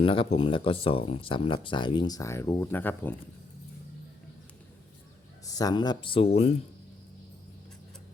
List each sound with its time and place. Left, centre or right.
0.0 s speech: left
5.5 s speech: centre